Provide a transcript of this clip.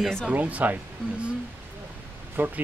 Wrong side. Yes. Totally.